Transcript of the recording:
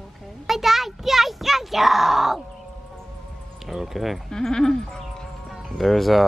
Okay. There's